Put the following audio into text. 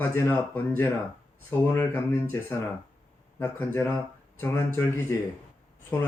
화제나 번제나 서원을 갚는 제사나 낙헌제나 정한 절기제에 소나.